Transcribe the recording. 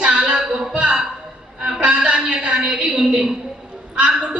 చాలా గొప్ప ప్రాధాన్యత అనేది ఉంది. ఆ కుటుంబ.